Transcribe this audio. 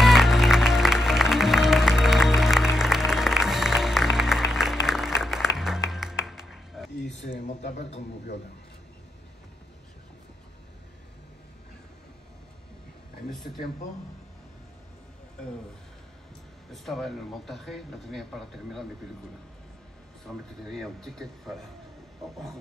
Y se montaba con moviola. En este tiempo estaba en el montaje, no tenía para terminar mi película. Solamente tenía un ticket para.